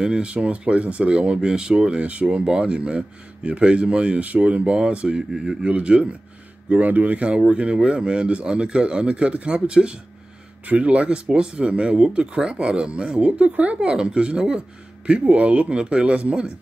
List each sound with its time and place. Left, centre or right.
0.0 s speech: centre
5.3 s speech: centre
5.6 s speech: right
7.2 s speech: right